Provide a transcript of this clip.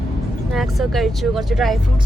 Snacks ഒക്കെ കഴിച്ചു, കുറച്ച് ഡ്രൈ ഫ്രൂട്ട്സ്.